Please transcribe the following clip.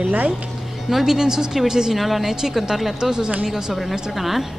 Like. No olviden suscribirse si no lo han hecho y contarle a todos sus amigos sobre nuestro canal.